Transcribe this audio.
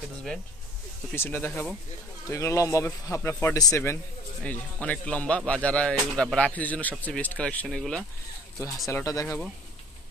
তো পিছনটা দেখাবো। তো এগুলো লম্বা হবে আপনার 47, এই যে অনেক লম্বা, বা যারা এগুলো রাফির জন্য সবচেয়ে বেস্ট কালেকশন এগুলো। তো স্যালোটা দেখাবো।